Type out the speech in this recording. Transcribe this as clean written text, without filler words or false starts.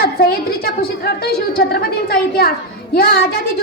सह्याद्रीच्या कुशीत रडतोय शिव छत्रपतींचा इतिहास. या आजादी.